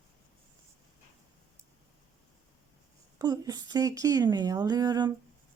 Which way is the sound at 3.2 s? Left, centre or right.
Centre.